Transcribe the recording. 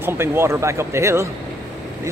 Pumping water back up the hill.